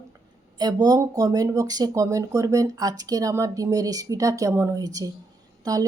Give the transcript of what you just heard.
এবং কমেন্ট বক্সে কমেন্ট করবেন আজকের আমার ডিমের রেসিপিটা কেমন হয়েছে। তাহলে।